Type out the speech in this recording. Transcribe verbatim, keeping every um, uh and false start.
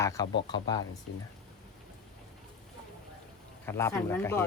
เขาบอกเขาบ้านสินะ คารับ คันมันบ่ แล้วก็เฮ็ด